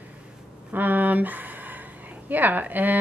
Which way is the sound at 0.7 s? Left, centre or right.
Right.